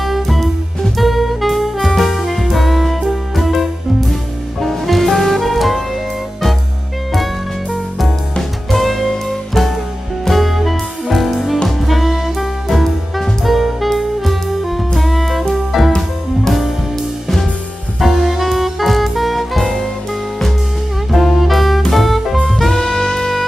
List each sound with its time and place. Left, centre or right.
0.0 s music: centre
0.9 s saxophone: centre
7.7 s music: centre
18.0 s music: centre
21.1 s saxophone: centre
21.8 s music: centre
22.7 s saxophone: centre